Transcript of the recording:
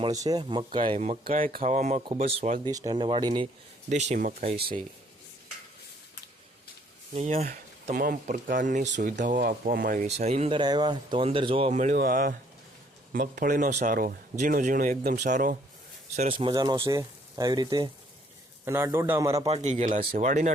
મળશે મકાઈ. મકાઈ ખાવામાં ખૂબ જ સ્વાદિષ્ટ અને વાડીની દેશી મકાઈ છે. અહીંયા તમામ પ્રકારની સુવિધાઓ આપવામાં આવી છે. અંદર આવ્યા તો અંદર જોવા મળ્યું આ મગફળીનો સારો, ઝીણો ઝીણો એકદમ સારો સરસ મજાનો છે આવી રીતે. અને આ ડોડા અમારા પાકી ગયેલા છે વાડીના.